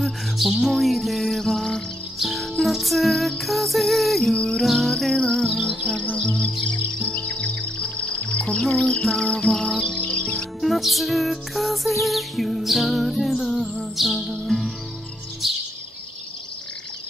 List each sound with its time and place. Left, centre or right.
0.0 s music: centre
4.4 s music: centre
4.6 s cricket: centre
5.1 s cricket: centre
5.9 s music: left
7.1 s music: left
10.6 s music: centre
15.4 s bird vocalization: centre